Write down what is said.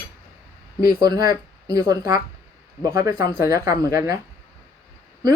มีคนทัก บอกให้ไปทำศัลยกรรมเหมือนกันนะ